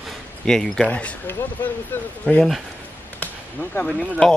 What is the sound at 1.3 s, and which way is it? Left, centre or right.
Speech, left.